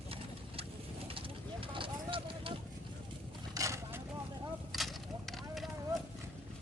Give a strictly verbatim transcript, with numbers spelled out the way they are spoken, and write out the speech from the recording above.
คุณเจี๊ยบปากของเริ่มแล้วนะครับ รอบเลยครับ อดตายไม่ได้ครับ